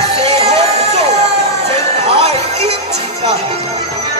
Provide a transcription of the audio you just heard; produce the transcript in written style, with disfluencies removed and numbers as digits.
西方佛祖，真海引进啊！